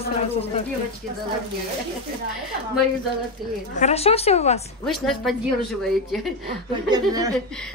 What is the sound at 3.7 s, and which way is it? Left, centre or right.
Speech, centre.